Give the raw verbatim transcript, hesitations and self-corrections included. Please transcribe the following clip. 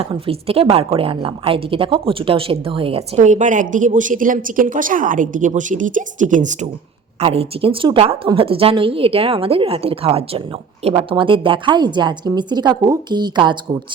এখন ফ্রিজ থেকে বার করে আনলাম। আর এদিকে দেখো কচুটাও সেদ্ধ হয়ে গেছে। তো এবার একদিকে বসিয়ে দিলাম চিকেন কষা, আর একদিকে বসিয়ে দিয়েছি চিকেন স্টু। আর এই চিকেন স্টুটা তোমরা তো জানোই, এটা আমাদের রাতের খাওয়ার জন্য। এবার তোমাদের দেখাই যে আজকে মিস্ত্রি কাকু কী কাজ করছে।